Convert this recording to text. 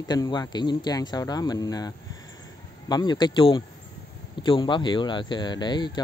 Kênh Hoa Kiểng Vĩnh Trang, sau đó mình bấm vô cái chuông báo hiệu là để cho.